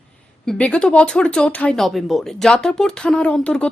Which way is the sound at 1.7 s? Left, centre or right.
Centre.